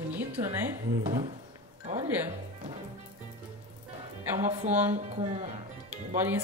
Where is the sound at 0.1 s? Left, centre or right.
Centre.